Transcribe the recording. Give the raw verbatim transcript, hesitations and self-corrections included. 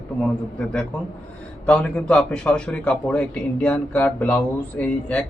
একটু মনোযোগ দিয়ে দেখুন, তাহলে কিন্তু আপনি সরাসরি কাপড়ে একটি ইন্ডিয়ান কাট ব্লাউজ এই এক।